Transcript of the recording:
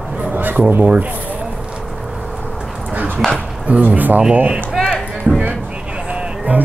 Scoreboard. Ooh, foul ball.